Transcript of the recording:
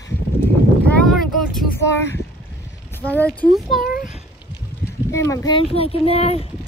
I don't want to go too far. If I go too far, then my parents might get mad.